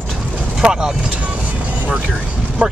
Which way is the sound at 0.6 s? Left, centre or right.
Centre.